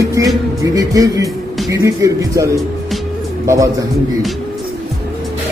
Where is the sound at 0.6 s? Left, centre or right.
Centre.